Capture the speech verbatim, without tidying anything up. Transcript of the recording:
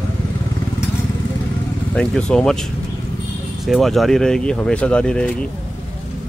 Thank you so much. सेवा जारी रहेगी, हमेशा जारी रहेगी।